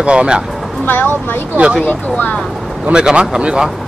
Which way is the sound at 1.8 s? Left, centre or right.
Left.